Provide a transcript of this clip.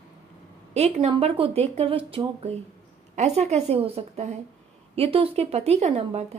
एक नंबर को देखकर वह चौंक गई। ऐसा कैसे हो सकता है? ये तो उसके पति का नंबर था।